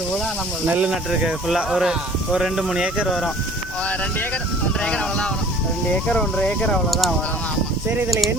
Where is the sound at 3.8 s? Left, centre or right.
Left.